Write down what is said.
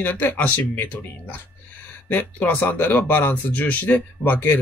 になってアシンメトリーになる。ね、トラ3であればバランス重視で分ける。